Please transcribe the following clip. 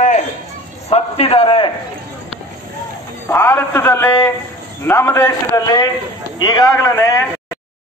ಸತ್ತಿದ್ದಾರೆ. ಭಾರತದಲ್ಲಿ, ನಮ್ಮ ದೇಶದಲ್ಲಿ ಈಗಾಗಲೇ.